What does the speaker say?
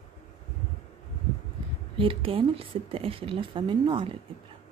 غير كامل، سبت آخر لفة منه على الإبرة.